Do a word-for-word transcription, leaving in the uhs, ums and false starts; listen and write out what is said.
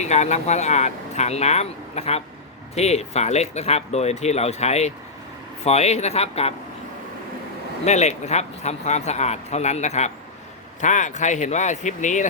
การทำความสะอาดถังน้ำนะครับ ที่ฝาเล็กนะครับ โดยที่เราใช้ ฝอยนะครับกับ แม่เหล็กนะครับทำความสะอาดเท่านั้นนะครับ ถ้าใครเห็นว่าคลิปนี้